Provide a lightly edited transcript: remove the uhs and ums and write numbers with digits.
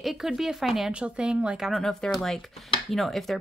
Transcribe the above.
It could be a financial thing. Like, I don't know if they're like, you know, if they're